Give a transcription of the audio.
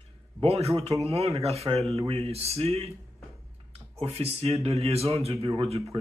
Bonjour tout le monde, Raphaël Louis ici, officier de liaison du bureau du